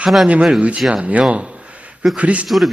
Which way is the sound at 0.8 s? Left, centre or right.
Centre.